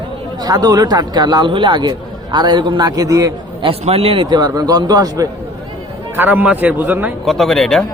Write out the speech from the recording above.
সাদা হলে টাটকা, লাল হলে আগে। আর এরকম নাকে দিয়ে স্মাইল নিয়ে নিতে পারবেন, গন্ধ আসবে খারাপ মাছের, বুঝেন নাই? কত করে এটা?